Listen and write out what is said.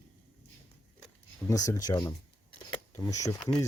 односельчанам. Тому що в книзі.